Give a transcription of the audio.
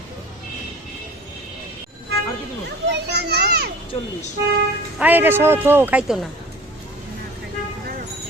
আর কি দিব? 40। আর এটা সহ থো খাইতো না।